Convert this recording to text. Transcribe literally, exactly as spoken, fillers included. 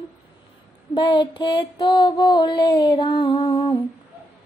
बैठे तो बोले राम।